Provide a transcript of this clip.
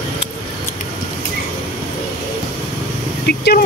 Picture.